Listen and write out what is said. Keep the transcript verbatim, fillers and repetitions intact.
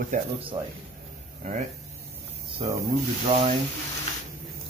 What that looks like. All right. So move the drawing.